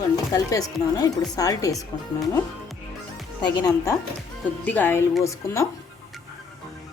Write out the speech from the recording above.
కలిపేసుకున్నాను. ఇప్పుడు సాల్ట్ వేసుకుంటున్నాను తగినంత. కొద్దిగా ఆయిల్ పోసుకుందాం.